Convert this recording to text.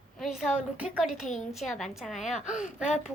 그래서 로켓걸이 되게 인기가 많잖아요. 왜?